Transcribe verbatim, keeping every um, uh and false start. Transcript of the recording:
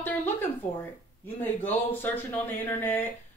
They're looking for it. You may go searching on the internet.